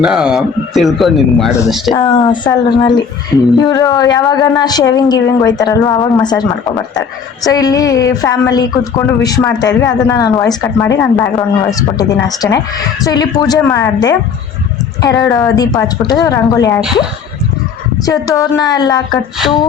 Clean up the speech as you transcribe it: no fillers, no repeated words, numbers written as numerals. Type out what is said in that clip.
ತಿಳ್ಕೊಂಡು ನಿನ್ಗೆ ಮಾಡೋದಷ್ಟೇ. ಸಲೂನಲ್ಲಿ ಇವರು ಯಾವಾಗನ ಶೇವಿಂಗ್ ಗಿವಿಂಗ್ ಹೋಯ್ತಾರಲ್ವ, ಅವಾಗ ಮಸಾಜ್ ಮಾಡ್ಕೊ ಬರ್ತಾರೆ. ಸೊ ಇಲ್ಲಿ ಫ್ಯಾಮಿಲಿ ಕುತ್ಕೊಂಡು ವಿಶ್ ಮಾಡ್ತಾ ಇದ್ವಿ. ಅದನ್ನು ನಾನು ವಾಯ್ಸ್ ಕಟ್ ಮಾಡಿ ನಾನು ಬ್ಯಾಕ್ಗ್ರೌಂಡ್ ವಾಯ್ಸ್ ಕೊಟ್ಟಿದ್ದೀನಿ ಅಷ್ಟೇ. ಸೊ ಇಲ್ಲಿ ಪೂಜೆ ಮಾಡಿದೆ, ಎರಡು ದೀಪ ಹಚ್ಬಿಟ್ಟು ರಂಗೋಲಿ ಹಾಕಿ, ಸೊ ತೋರಣ ಎಲ್ಲ ಕಟ್ಟು.